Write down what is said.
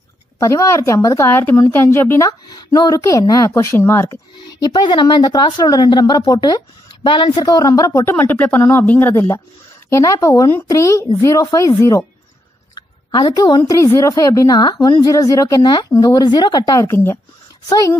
13,050க்கு 1305 அப்படின்னா 100க்கு என்ன கொஷின் மார்க். இப்போ இதை நம்ம இந்த கிராஸ்ல உள்ள ரெண்டு நம்பரை போட்டு பேலன்ஸ் இருக்க ஒரு நம்பரை போட்டு மல்டிப்ளை பண்ணணும் அப்படிங்கிறது இல்லை. ஏன்னா இப்போ 13050 அதுக்கு 1305 அப்படின்னா 100க்கு என்ன, இங்க ஒரு ஜீரோ கட் ஆயிருக்குங்க. ஸோ இங்க